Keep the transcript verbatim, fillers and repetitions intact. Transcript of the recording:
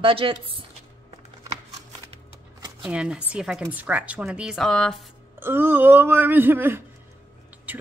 Budgets and see if I can scratch one of these off. two